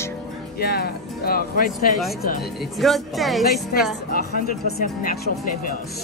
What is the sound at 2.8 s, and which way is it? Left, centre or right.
Speech, centre.